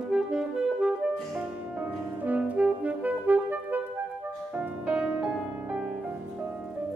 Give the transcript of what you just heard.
(no speech)